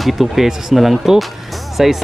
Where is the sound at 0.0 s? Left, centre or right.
Centre.